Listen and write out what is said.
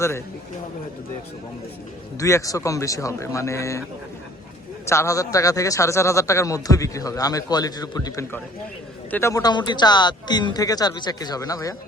বিক্রি হবে হয়তো 200-100 কম বেশি। 200-100 কম বেশি হবে, মানে 4000 টাকা থেকে 4500 টাকার মধ্যেই বিক্রি হবে, আমের কোয়ালিটির উপর ডিপেন্ড করে। তো এটা মোটামুটি 3 থেকে 4 পিস 1 কেজি হবে না ভাইয়া?